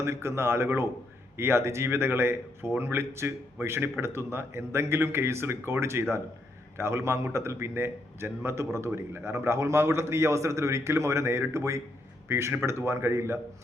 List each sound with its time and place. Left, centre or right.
0.0 s speech: right